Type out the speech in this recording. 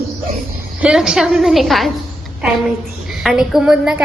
रक्षाबंधन आहे का आज? काय माहिती. आणि कुमुदना.